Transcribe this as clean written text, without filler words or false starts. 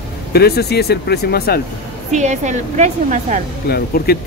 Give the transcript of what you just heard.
Pero eso sí es el precio más alto. Sí, es el precio más alto. Claro, porque